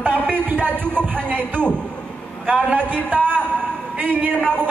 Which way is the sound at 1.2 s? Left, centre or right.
Right.